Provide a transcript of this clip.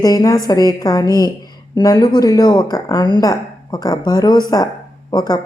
ఏదైనా సరే కానీ నలుగురిలో ఒక అండ, ఒక భరోసా, ఒక.